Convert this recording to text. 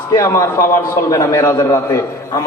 আজকে আমার পাওয়ার চলবে না মেরাজের রাতে।